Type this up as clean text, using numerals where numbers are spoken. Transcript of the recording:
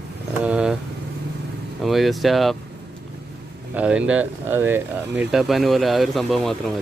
നമ്മൾ ജസ്റ്റ് അതിന്റെ അതെ മീട്ടാപ്പാൻ പോലെ ആ ഒരു സംഭവം മാത്രം മതി.